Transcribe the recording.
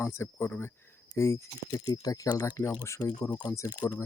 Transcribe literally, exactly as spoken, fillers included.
Concept করবে। এই টেকনিকটা খেয়াল রাখলে অবশ্যই গরু কনসেপ্ট করবে।